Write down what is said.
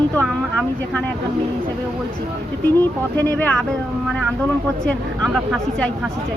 তো আমি যেখানে একজন মেয়ে হিসেবেও বলছি যে তিনি পথে নেমে মানে আন্দোলন করছেন, আমরা ফাঁসি চাই, ফাঁসি চাই।